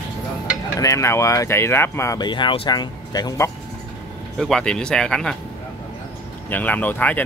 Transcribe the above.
Anh em nào chạy ráp mà bị hao xăng, chạy không bốc, cứ qua tiệm sửa xe Khánh ha. Nhận làm nồi thái cho.